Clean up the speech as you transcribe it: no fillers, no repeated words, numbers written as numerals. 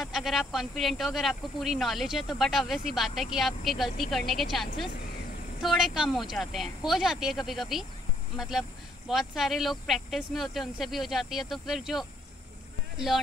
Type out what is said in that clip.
अगर आप कॉन्फिडेंट हो, अगर आपको पूरी नॉलेज है तो, बट ऑब्वियसली बात है कि आपके गलती करने के चांसेस थोड़े कम हो जाते हैं। हो जाती है कभी कभी, मतलब बहुत सारे लोग प्रैक्टिस में होते हैं उनसे भी हो जाती है। तो फिर जो लर्न।